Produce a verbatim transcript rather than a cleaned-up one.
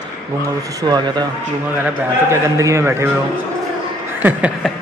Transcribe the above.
गूंगा को सुसु आ गया था, गूंगा कह रहा है तो क्या गंदगी में बैठे हुए हो।